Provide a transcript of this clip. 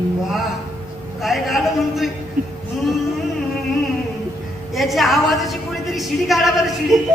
वा, काय गाणं म्हणतोय. याच्या आवाजाची कोणीतरी शिडी काढा बरं, शिडी.